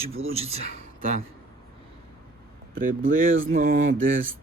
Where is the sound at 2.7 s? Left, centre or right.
Right.